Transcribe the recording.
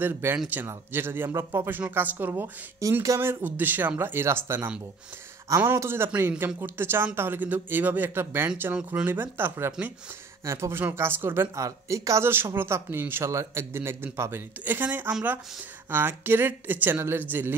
Brand channel, যেটা দিয়ে আমরা প্রফেশনাল কাজ করব, ইনকামের উদ্দেশ্যে আমরা এই রাস্তায় নামবো। আমার মতো যদি আপনি ইনকাম করতে চান তাহলে কিন্তু এইভাবে একটা ব্র্যান্ড চ্যানেল খুলে নেবেন, তারপরে আপনি প্রফেশনাল কাজ করবেন, আর এই কাজের সফলতা আপনি ইনশাল্লাহ একদিন একদিন পাবেনই। তো এখানে আমরা ক্রিয়েট চ্যানেলের যে